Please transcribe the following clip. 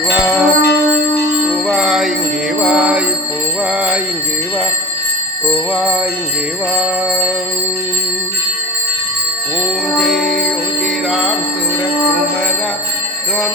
வா வா இங்கே வா, இப்போ வா இங்கே வா, வா இங்கே வா. ஓம் ஜெய் யோகி ராம் சூரத் குமரா.